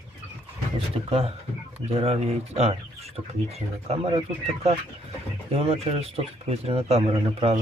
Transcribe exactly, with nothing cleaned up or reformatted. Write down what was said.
Ось така дира в яйці. А, що повітряна камера тут така. І воно через то тут повітряна камера неправильно.